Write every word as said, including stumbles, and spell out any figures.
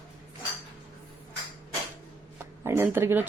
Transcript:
आणि नंतर गेलो.